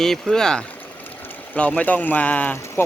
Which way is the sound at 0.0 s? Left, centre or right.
Centre.